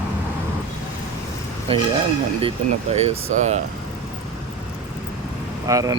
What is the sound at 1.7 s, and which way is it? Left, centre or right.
Speech, centre.